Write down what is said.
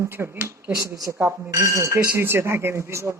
ठेवली. केशरीचे काप मी भिजवून, केशरीचे धागे मी भिजवून.